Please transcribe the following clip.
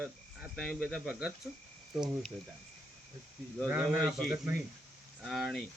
આ તમે બધા ભગત છો? તો હું છે તાણ? ના, ના, ભગત નહીં. આણી.